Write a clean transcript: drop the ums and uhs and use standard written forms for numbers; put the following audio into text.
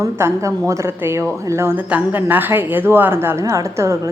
தங்க மோதிரத்தையோ இல்லை வந்து தங்க நகை எதுவாக இருந்தாலுமே அடுத்தவர்களுக்கு.